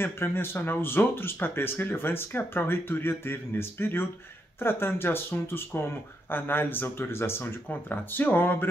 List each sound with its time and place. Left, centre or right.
0.0 s speech: left